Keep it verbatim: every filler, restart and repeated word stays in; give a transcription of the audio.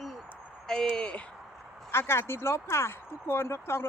ไอ อากาศติดลบค่ะ ทุกคนทอง.